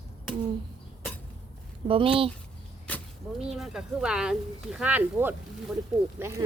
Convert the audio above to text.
บ่มี บ่มีมันก็คือว่าขี้ข้านโพดบ่ได้ปลูกเลย.